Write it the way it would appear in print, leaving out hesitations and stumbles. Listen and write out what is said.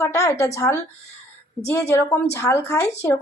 এটা ঝাল, যে যেরকম ঝাল খায় সেরকম।